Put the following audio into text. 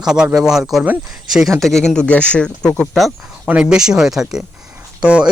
খাবার ব্যবহার করবেন, সেইখান থেকে কিন্তু গ্যাসের প্রকোপটা অনেক বেশি হয়ে থাকে। তো।